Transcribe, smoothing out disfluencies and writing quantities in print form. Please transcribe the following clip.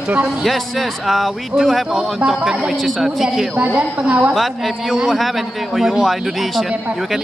Yes, we do have our own token, which is a TKO. But if you have anything or you are Indonesian, you can